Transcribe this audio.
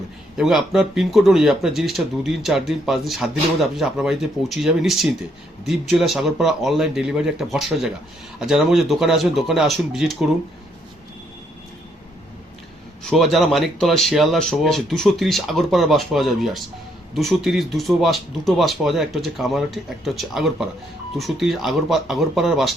এবং আপনার পিনকোড অনুযায়ী আপনার জিনিসটা 2 দিন, 4 দিন, 5 দিন, 7 দিনের মধ্যে আপনি আপনার বাড়িতে পৌঁছে যাবে নিশ্চিন্তে। দীপ jewellers Agarpara online delivery একটা ভরসার জায়গা। আর যারা মধ্যে দোকানে আসবেন, দোকানে আসুন, ভিজিট করুন। শোভা যারা মানিকতলা, শিয়ালদা, শোভা 230 আগরপাড়ার বাস পাওয়া যায় ভিউয়ার্স। 230, 200 বাস, দুটো বাস পাওয়া যায়, একটা হচ্ছে কামারহাটি, একটা হচ্ছে আগরপাড়া। 230 আগরপাড়ার বাস।